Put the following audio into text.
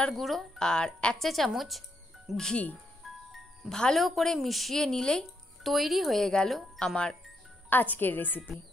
গুঁড়ো আর 1 চা চামচ ঘি। ভালো করে মিশিয়ে নিলেই তৈরি হয়ে গেল আমার আজকের রেসিপি।